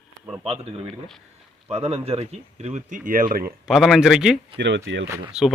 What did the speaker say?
இப்போ நம்ம பார்த்துட்டு இருக்கிற வீடுங்க 15.5க்கு 27.5ங்க. 15.5க்கு 27.5ங்க. சூப்பர்.